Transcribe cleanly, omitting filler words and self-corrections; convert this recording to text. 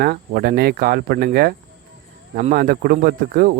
உடனே கால் பண்ணுங்கள். நம்ம அந்த குடும்பத்துக்கு.